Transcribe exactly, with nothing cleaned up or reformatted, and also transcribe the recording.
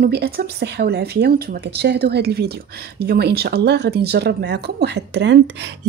بأتم الصحة والعافية وأنتم كتشاهدوا هذا الفيديو. اليوم ان شاء الله غادي نجرب معكم واحد ترند.